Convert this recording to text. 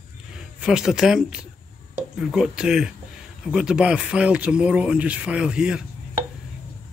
First attempt, I've got to buy a file tomorrow and just file here.